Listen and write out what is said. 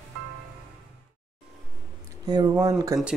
Hey everyone, continue.